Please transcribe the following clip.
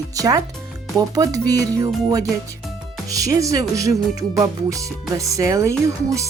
Чат по подвір'ю водять. Ще живуть у бабусі веселі гусі.